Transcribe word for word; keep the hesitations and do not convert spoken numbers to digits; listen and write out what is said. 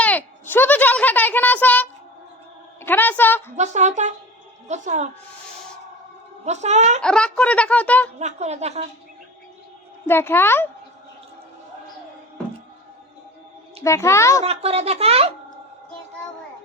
শুধু জল ঘাটা। এখানে আসো, এখানে আসো। গোসা হতা, গোসা গোসা। রাগ করে দেখাও তো। রাগ করে দেখা। দেখাও, দেখাও। রাগ করে দেখাও।